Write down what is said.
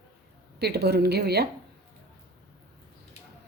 पीठ भरून घेऊया.